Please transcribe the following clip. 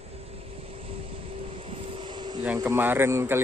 Yang kemarin.